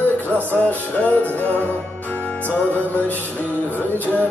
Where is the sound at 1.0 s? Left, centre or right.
Left.